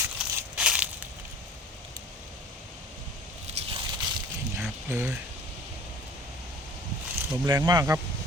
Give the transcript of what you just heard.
กิ่งหักเลย ลมแรงมากครับ